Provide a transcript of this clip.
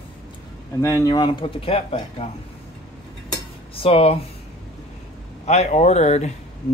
And then you want to put the cap back on. So I ordered